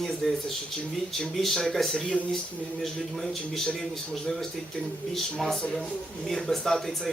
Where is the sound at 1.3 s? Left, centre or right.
Centre.